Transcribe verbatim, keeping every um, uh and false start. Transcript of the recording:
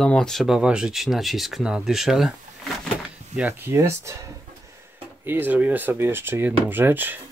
Wiadomo, trzeba ważyć nacisk na dyszel, jaki jest. I zrobimy sobie jeszcze jedną rzecz.